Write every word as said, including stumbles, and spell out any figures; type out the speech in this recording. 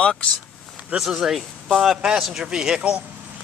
This is a five passenger vehicle.